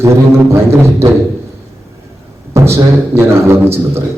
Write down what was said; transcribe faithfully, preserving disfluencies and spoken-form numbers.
കയറി ഭയങ്കര ഹിറ്റായി. പക്ഷേ ഞാൻ ആഹ്ലാദിച്ചില്ല അത്രയും.